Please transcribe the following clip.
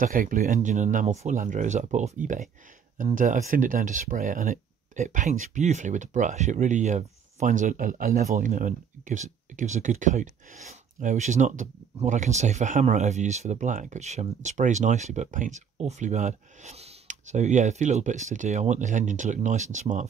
Duck Egg Blue engine enamel for Land Rovers that I bought off eBay, and I've thinned it down to spray it, and it paints beautifully with the brush. It really finds a level, you know, and gives a good coat, which is not what I can say for Hammerite I've used for the black, which sprays nicely but paints awfully bad. So yeah, a few little bits to do. I want this engine to look nice and smart.